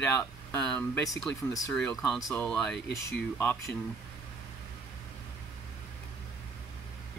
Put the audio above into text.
Out basically from the serial console, I issue option.